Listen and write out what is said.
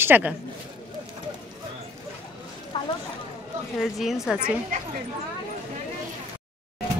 টাকা। জিন্স আছে।